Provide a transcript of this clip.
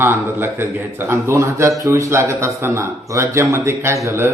हा अंदाज लक्षात घ्यायचा. आणि 2024 लागत असताना राज्यामध्ये काय झालं?